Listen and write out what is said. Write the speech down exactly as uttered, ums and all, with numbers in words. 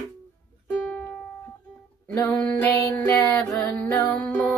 No, nay, never, no more.